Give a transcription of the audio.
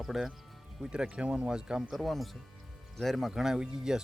આપણે કૂતરા ખેવાનું આજ કામ કરવાનું છે. જાહેરમાં ઘણા ઉગી ગયા છે.